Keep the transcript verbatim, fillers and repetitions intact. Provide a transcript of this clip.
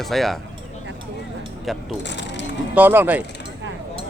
ใส่อ่ะ จัดตู้ ต่อรองได้ ค่ะ